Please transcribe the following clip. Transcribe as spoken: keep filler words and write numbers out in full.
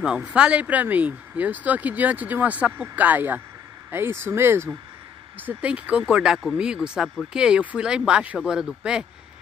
Irmão, fale aí pra mim. Eu estou aqui diante de uma sapucaia. É isso mesmo? Você tem que concordar comigo, sabe por quê? Eu fui lá embaixo agora do pé.